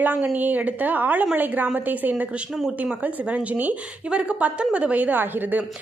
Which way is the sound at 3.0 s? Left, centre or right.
Right.